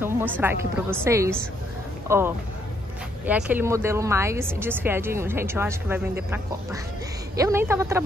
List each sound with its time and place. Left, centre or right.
0.0 s speech: centre